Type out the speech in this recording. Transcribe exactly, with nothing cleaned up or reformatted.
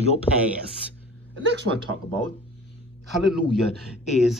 Your past. The next one I talk about, hallelujah, is